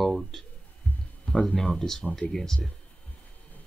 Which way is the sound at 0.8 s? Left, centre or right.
Left.